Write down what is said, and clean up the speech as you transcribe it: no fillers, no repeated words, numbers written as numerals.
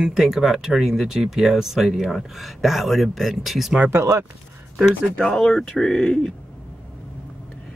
Think about turning the GPS lady on. That would have been too smart. But look, there's a Dollar Tree.